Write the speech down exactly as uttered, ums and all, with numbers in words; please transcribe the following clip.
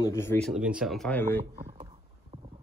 They've just recently been set on fire, mate.